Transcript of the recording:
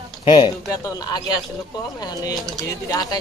হ্যাঁ। বেতন আগে আসলে কম, এখন ধীরে ধীরে 28।